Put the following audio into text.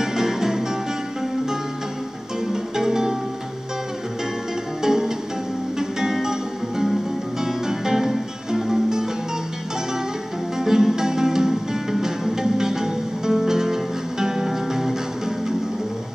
(no speech)